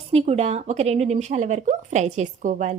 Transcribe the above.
ని కూడా ఒక 2 నిమిషాల వరకు ఫ్రై చేసుకోవాలి.